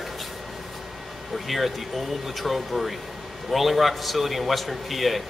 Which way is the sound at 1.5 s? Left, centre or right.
Centre.